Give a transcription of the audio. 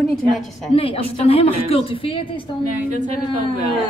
Niet te netjes zijn. Nee, als het dan helemaal gecultiveerd is, dan... Nee, dat heb ik ook wel.